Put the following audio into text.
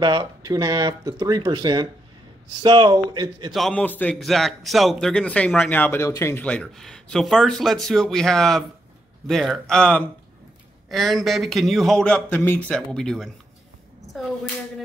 About 2.5 to 3%. So it's almost exact. So they're getting the same right now, but it'll change later. So first, let's see what we have there. Aaron, baby, can you hold up the meats that we'll be doing? So we are going to